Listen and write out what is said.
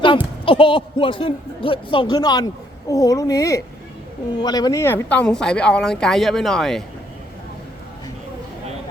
ต้อมโอ้โหหัวขึ้นส่งขึ้นอ่อน โอ้โหลูกนี้โอ้โหอะไรวะเนี่ยพี่ต้อมสงสัยไปออกกำลังกายเยอะไปหน่อย